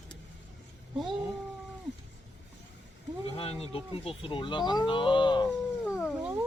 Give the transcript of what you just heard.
오. 우리 하연이 높은 곳으로 올라간다. 오.